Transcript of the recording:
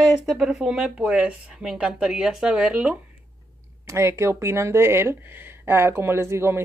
Este perfume, pues me encantaría saberlo. ¿Qué opinan de él? Como les digo, mi